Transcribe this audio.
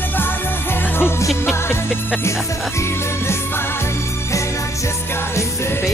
Thinks he's